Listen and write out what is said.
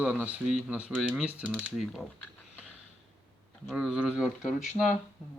На своє місце, на свій вал. Розвертка ручна.